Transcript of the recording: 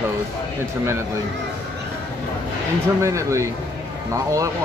Intermittently. Intermittently. Not all at once.